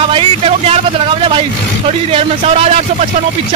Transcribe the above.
भाई देखो क्या पता लगा मुझे भाई थोड़ी सी देर में स्वराज 855 वो पीछे।